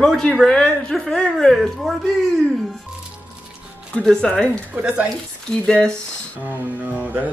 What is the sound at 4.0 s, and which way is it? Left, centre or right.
Speech, centre.